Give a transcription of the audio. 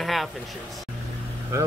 Half inches. Well,